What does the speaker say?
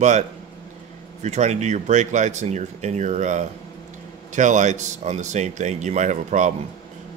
But if you're trying to do your brake lights and your tail lights on the same thing, you might have a problem.